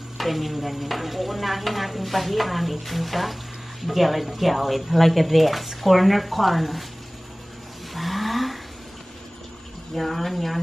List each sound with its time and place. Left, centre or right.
0.2 s stir: centre
7.9 s vehicle: centre
9.9 s stir: centre